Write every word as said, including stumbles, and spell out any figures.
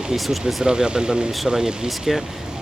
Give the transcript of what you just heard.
I służby zdrowia będą mi szalenie bliskie.